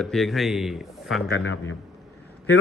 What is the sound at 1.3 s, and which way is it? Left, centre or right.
Speech, left.